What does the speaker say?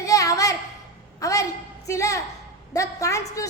அவர் சில த கான்ஸ்டிடியூஷன்.